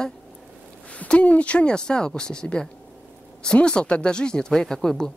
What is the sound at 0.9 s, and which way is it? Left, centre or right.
Speech, left.